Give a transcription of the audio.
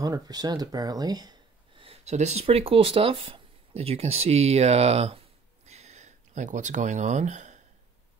100% apparently. So this is pretty cool stuff that you can see like what's going on.